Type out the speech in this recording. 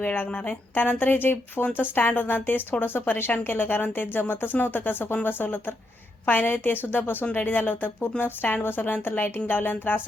वेळ लागणार आहे. त्यानंतर हे जे फोनचं स्टँड होतं ना, तेच थोडंसं परेशान केलं, कारण ते जमतच नव्हतं कसं पण बसवलं तर. फायनली ते सुद्धा बसून रेडी झालं होतं. पूर्ण स्टँड बसवल्यानंतर, लाईटिंग लावल्यानंतर असं.